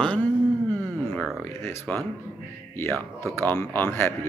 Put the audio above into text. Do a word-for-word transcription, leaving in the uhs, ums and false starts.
One, where are we? This one. Yeah, look, I'm, I'm happy with.